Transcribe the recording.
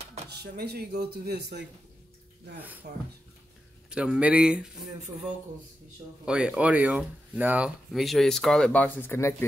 Make sure you go through this, like that part. So MIDI. And then for vocals, you show for Oh yeah, audio. Now, make sure your Scarlett box is connected.